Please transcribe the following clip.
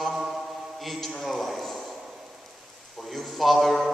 Eternal life. For you, Father,